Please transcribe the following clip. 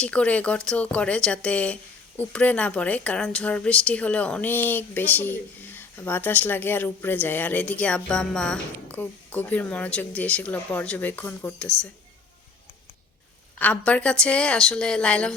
করে গর্ত করে যাতে উপড়ে না পড়ে, কারণ ঝড় বৃষ্টি হলে অনেক বেশি বাতাস লাগে আর উপড়ে যায়। আর এদিকে আব্বা আম্মা খুব গভীর মনোযোগ দিয়ে সেগুলো পর্যবেক্ষণ করতেছে। আব্বার কাছে আসলে লাইলা।